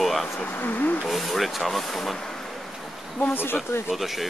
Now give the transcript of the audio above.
Einfach wo alle zusammenkommen. Wo man sich schon trifft. Wo der Chef.